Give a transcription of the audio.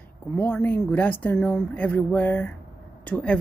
Good morning, good afternoon, everywhere to.